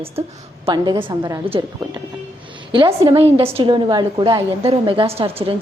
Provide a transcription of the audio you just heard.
చేస్తూ పండుగ సంబరాలు జరుపుకుంటున్నారు. ఇలా సినిమా ఇండస్ట్రీలోని వాళ్ళు కూడా ఎందరో మెగాస్టార్ చిరంజీవి.